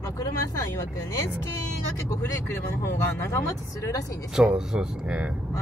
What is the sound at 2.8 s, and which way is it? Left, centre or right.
Speech, left.